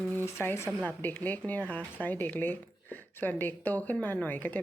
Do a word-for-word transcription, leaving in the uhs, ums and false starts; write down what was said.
มีไซส์สำหรับเด็กเล็กเนี่ยนะคะ ไซส์เด็กเล็ก ส่วนเด็กโตขึ้นมาหน่อยก็จะ